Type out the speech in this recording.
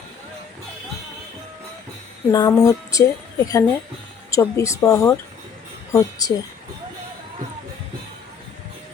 নাম হচ্ছে এখানে 24 প্রহর হচ্ছে।